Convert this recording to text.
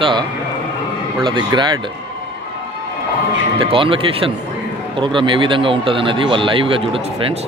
వాళ్ళది గ్రాడ్ అంటే convocation programme ఏ విధంగా ఉంటుంది అనేది వాళ్ళు లైవ్గా చూడొచ్చు ఫ్రెండ్స్.